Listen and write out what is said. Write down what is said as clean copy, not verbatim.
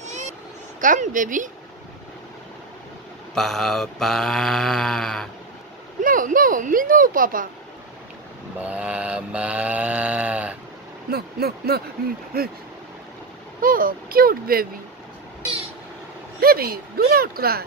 Come, baby. Papa. No, no, me no, Papa. Mama. No, no, no. Oh, cute baby. Baby, do not cry.